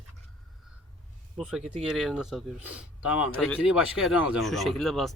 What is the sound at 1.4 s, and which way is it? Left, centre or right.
Speech, centre.